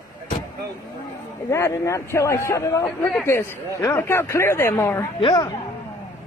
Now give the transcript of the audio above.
Is that enough till I shut it off? Look at this. Yeah. Look how clear them are. Yeah.